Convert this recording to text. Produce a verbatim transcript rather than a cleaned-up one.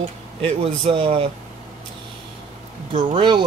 It was uh, Gorilla.